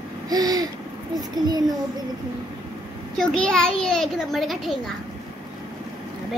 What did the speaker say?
इसके लिए नो भी लिखना, क्योंकि है ये एक नंबर का ठेंगा। अबे।